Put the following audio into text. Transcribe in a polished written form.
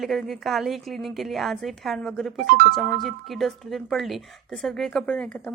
कारण की कालही क्लिनिंग केली, आजही फॅन वगैरे पुसले, त्याच्यामुळे जितकी डस्ट पडली ते सगळे कपडे नाही का.